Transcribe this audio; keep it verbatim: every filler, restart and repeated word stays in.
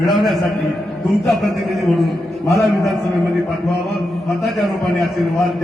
मिळवण्यासाठी तुमचा प्रतिनिधी म्हणून मला विधानसभेमध्ये पाठवावं, मताच्या रूपाने आशीर्वाद.